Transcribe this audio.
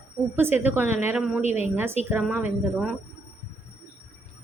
உப்பு சேர்த்து கொஞ்சம் நேரம் மூடி வைங்க, சீக்கிரமாக வெந்துடும்.